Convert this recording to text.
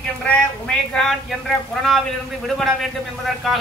என்ற ஒமேக்ரான் என்ற கொரோனாவிலிருந்து விடுபட வேண்டும் என்பதற்காக.